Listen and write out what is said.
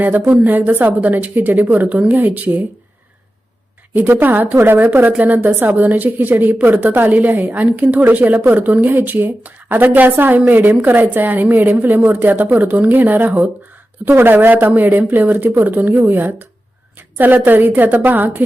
आता पुन्हा एकदा साबुदाण्याची खिचडी परतून घ्यायची आहे. इथे पहा, थोडा वेळ परतल्यानंतर साबुदाण्याची खिचडी परतत आलेली आहे. आणखीन थोडीशी याला परतून घ्यायची आहे. आता गॅस हा मीडियम करायचा आहे आणि मीडियम फ्लेमवरती आता परतून घेणार आहोत. थोडा वेळ आता मीडियम फ्लेमवरती परतून घेऊयात. चला तर इथे आता पहा.